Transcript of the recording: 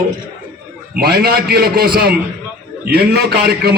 మైనార్టీల కోసం ఎన్నో కార్యక్రమాలు.